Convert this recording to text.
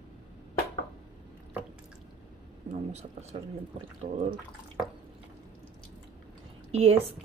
Vamos a pasar bien por todo. Y